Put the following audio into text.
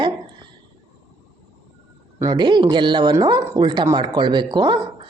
ನೋಡಿ, ಹಿಂಗೆಲ್ಲವನ್ನು ಉಲ್ಟಾ ಮಾಡ್ಕೊಳ್ಬೇಕು.